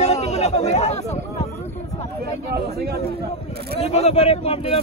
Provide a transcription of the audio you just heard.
Ñu bëgg a bëre moom dina.